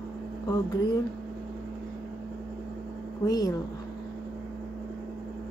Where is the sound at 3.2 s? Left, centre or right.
Centre.